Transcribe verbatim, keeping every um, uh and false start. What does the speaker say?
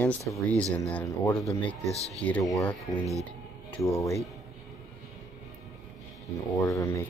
Stands to reason that in order to make this heater work, we need two oh eight. In order to make